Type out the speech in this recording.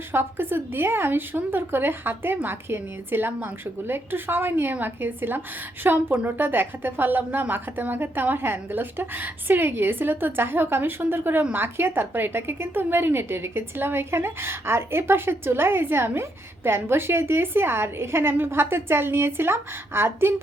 সব কিছু দিয়ে আমি সুন্দর করে হাতে মাখিয়ে নিয়েছিলাম মাংসগুলো। একটু সময় নিয়ে মাখিয়েছিলাম, সম্পূর্ণটা দেখাতে পারলাম না, মাখাতে মাখাতে আমার হ্যান্ড গ্লাভসটা ছিঁড়ে গিয়েছিল। তো যাই হোক, আমি সুন্দর করে মাখিয়ে তারপর এটাকে কিন্তু ম্যারিনেটে রেখেছিলাম এখানে। আর এপাশের চুলায় এই যে আমি প্যান বসিয়ে দিয়েছি, আর এখানে আমি ভাতের চাল নিয়েছিলাম আর 3।